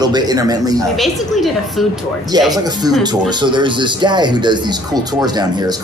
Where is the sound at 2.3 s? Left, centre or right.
Centre.